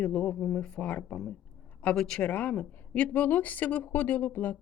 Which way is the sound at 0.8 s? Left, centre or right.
Left.